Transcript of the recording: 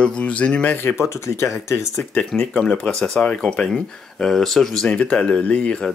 Je vous énumérerai pas toutes les caractéristiques techniques comme le processeur et compagnie. Ça, je vous invite à le lire.